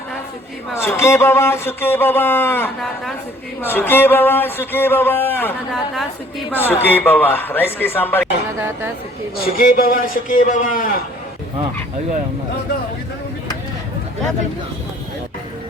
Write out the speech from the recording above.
సుఖీ భవ, సుఖీ భవ, సుఖీ భవ, సుఖీ భవ, సుఖీ భవ. రైస్ కి సాంబార్. సుఖీ భవ, సుఖీ భవ. అదిగో.